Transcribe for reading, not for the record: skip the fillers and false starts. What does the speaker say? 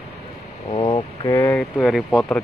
Oke, itu Harry Potter.